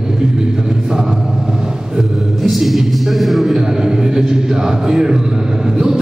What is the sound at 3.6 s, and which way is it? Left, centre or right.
Speech, centre.